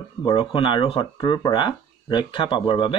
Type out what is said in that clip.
বৰষুণ আৰু শত্ৰুৰ পৰা ৰক্ষা পাবৰ বাবে।